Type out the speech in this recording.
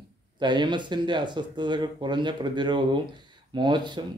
തൈമസിൻ്റെ അസ്വസ്ഥതകൾ കുറഞ്ഞ പ്രതിരോധവും മോശം